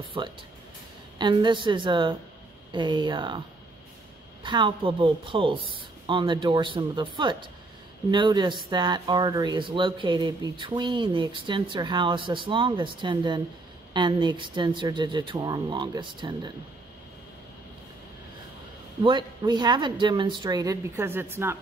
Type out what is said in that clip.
Foot. And this is a palpable pulse on the dorsum of the foot. Notice that artery is located between the extensor hallucis longus tendon and the extensor digitorum longus tendon. What we haven't demonstrated, because it's not